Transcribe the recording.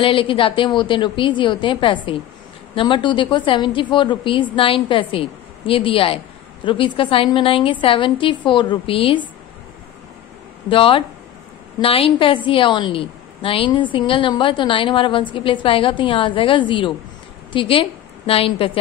लेके जाते हैं वो होते हैं रुपीज, ये होते हैं पैसे। नंबर 2 देखो, 74 रुपीज 9 पैसे ये दिया है, रुपीज का साइन बनाएंगे, 74 रुपीज डॉट 9 पैसे है only, 9 single number, तो 9 हमारा वंस के प्लेस पे आएगा, तो यहाँ आ जाएगा 0, ठीक है, 9 पैसे।